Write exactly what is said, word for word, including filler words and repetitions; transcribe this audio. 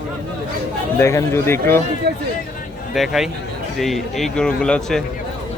দেখেন, যদি একটু দেখাই যে এই গরুগুলো হচ্ছে।